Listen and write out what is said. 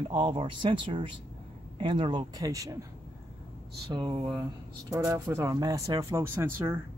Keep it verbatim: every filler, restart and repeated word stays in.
All of our sensors and their location. So uh, start off with our mass airflow sensor.